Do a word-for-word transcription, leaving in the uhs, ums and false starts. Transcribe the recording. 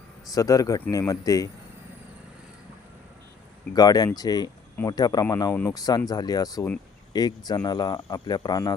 सदर घटनेमध्ये गाड्यांचे मोठ्या प्रमाणावर नुकसान झाले असून एक जणाला आपल्या प्राणास.